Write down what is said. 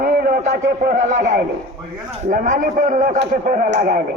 लोकाचे पोरं लागायले, लमानी पोर लोकाचे पोरं लागायले.